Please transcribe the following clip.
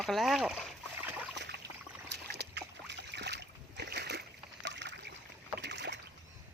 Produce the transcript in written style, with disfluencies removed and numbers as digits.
อกแล้ว